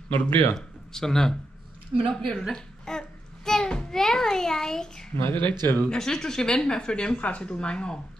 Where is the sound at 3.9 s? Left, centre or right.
Centre.